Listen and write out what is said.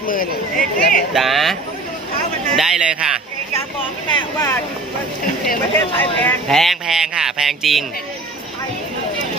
จ้า ได้เลยค่ะ อยากบอกแม่ว่า ประเทศไทยแพง แพงแพงค่ะ แพงจริง